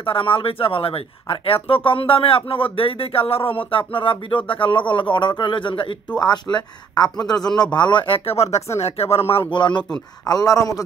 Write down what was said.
তারা মাল বেচা ভালো ভাই। আর এত কম দামে আপনাকে দেই দেই আল্লাহর রহমতে আপনারা ভিডিও দেখার লগে লগে অর্ডার করে লয়ে যান। একটু আসলে আপনাদের জন্য ভালো, একেবারে দেখছেন একেবারে মাল গোলা নতুন আল্লাহর রহমতে।